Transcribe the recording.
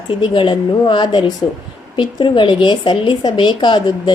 ಅತಿಥಿಗಳನ್ನು ಆದರಿಸು. ಪಿತೃಗಳಿಗೆ ಸಲ್ಲಿಸಬೇಕಾದುದನ್ನು.